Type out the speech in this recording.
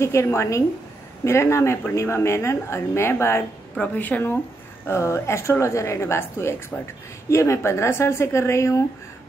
Good morning. मेरा नाम है पूर्णिमा मेनन और मैं बाय प्रोफेशन हूँ astrologer and vastu expert. ये मैं 15 साल से कर रही हूँ।